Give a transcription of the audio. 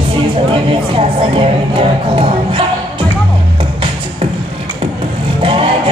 But maybe it's 'cause I carry their cologne.